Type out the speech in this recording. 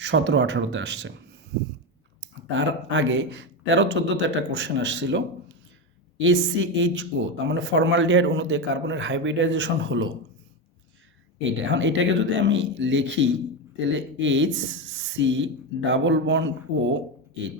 17-18-তে আসছে। তার আগে 13-14-তে একটা কোশ্চেন আসছিল, ACHO, তার মানে ফর্মালডিহাইড অণুতে কার্বনের হাইব্রিডাইজেশন হলো এইটা। এখন এটাকে যদি আমি লিখি তাহলে HC double bond OH।